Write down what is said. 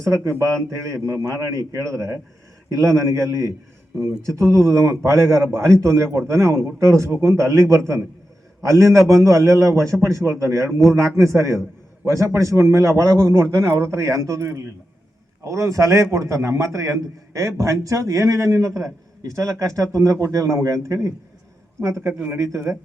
ದಸರಕ್ಕೆ ಬಾ ಅಂಥೇಳಿ ಮಹಾರಾಣಿ ಕೇಳಿದ್ರೆ, ಇಲ್ಲ ನನಗೆ ಅಲ್ಲಿ ಚಿತ್ರದುರ್ಗದ ಪಾಳೆಗಾರ ಭಾರಿ ತೊಂದರೆ ಕೊಡ್ತಾನೆ, ಅವ್ನು ಹುಟ್ಟಾಡಿಸ್ಬೇಕು ಅಂತ ಅಲ್ಲಿಗೆ ಬರ್ತಾನೆ. ಅಲ್ಲಿಂದ ಬಂದು ಅಲ್ಲೆಲ್ಲ ವಶಪಡಿಸ್ಕೊಳ್ತಾನೆ. 2, 3, 4ನೇ ಸಾರಿ ಅದು ವಶಪಡಿಸ್ಕೊಂಡ್ಮೇಲೆ ಒಳಗೆ ಹೋಗಿ ನೋಡ್ತಾನೆ, ಅವ್ರ ಹತ್ರ ಎಂಥದ್ದು ಇರಲಿಲ್ಲ. ಅವರೊಂದು ಸಲಹೆ ಕೊಡ್ತಾರೆ, ನಮ್ಮ ಹತ್ರ ಎಂತ ಏ ಭಂಚೋದು ಏನಿದೆ ನಿನ್ನ ಹತ್ರ, ಇಷ್ಟೆಲ್ಲ ಕಷ್ಟ ತೊಂದರೆ ಕೊಟ್ಟಿಲ್ಲ ನಮಗೆ ಅಂಥೇಳಿ ಮಾತುಕತೆ ನಡೀತದೆ.